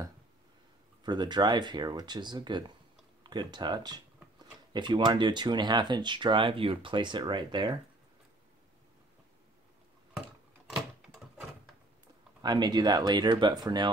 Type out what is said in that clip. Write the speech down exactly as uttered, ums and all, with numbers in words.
For the drive here, which is a good, good touch. If you want to do a two and a half inch drive, you would place it right there. I may do that later, but for now